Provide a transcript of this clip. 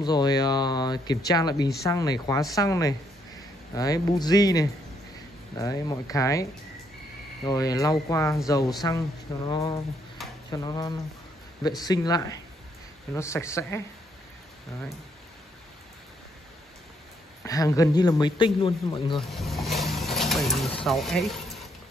Rồi kiểm tra lại bình xăng này, khóa xăng này, đấy, buji này, đấy, mọi cái. Rồi lau qua dầu xăng cho nó vệ sinh lại, cho nó sạch sẽ. Đấy. Hàng gần như là mới tinh luôn mọi người. 7600 EX.